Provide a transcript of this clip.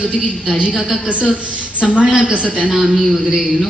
होती की दाजी काका कसं सांभाळणार, कसं त्यांना आम्ही वगैरे.